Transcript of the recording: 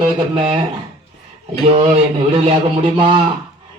இருக்கிறேன். ஐயோ, என்னை விடுதலையாக்க முடியுமா?